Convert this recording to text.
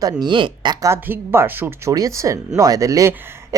নিয়ে একাধিকবার সুর চড়িয়েছেন নয়াদিল্লি।